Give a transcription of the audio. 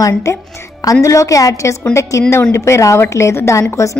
అంటే అందులోకి యాడ్ చేసుకుంటే కింద ఉండిపోయి రావట్లేదు, దానికోసం.